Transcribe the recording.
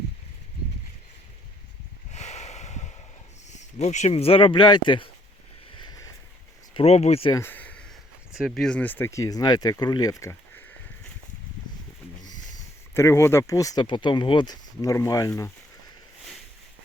В общем, заробляйте, пробуйте. Це бізнес такий, знаєте, як рулетка. 3 года пусто, потом год нормально.